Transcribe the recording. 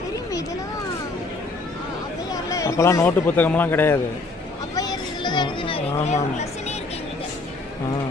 தெரியுமே, இதெல்லாம் ஔவையார்ல. அப்போல்லாம் நோட்டு புத்தகம்லாம் கிடையாது. ஔவையார் இதில் தான் எழுதினாரு. ஆமாம். லெசனே இருக்கு எங்கிட்ட. ஆ.